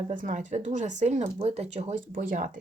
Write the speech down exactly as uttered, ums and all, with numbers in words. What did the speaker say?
Знають, ви дуже сильно будете чогось боятися.